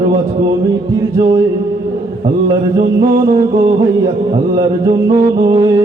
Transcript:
ওয়াজ কমিটির জয়, আল্লাহর জন্য নয় গো ভাইয়া, আল্লাহর জন্য নয়।